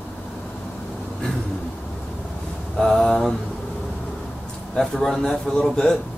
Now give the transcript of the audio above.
After running that for a little bit,